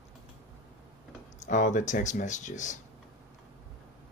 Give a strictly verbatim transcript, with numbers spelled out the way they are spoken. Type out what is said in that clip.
All the text messages.